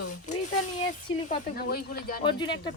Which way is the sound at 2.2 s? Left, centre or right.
Centre.